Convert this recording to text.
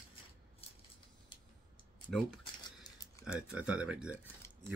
Nope. I thought they might do that.